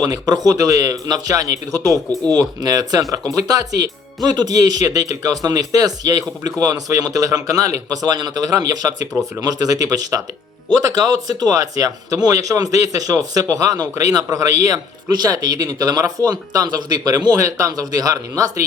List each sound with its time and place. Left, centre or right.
0.0 s speech: right
15.1 s speech: right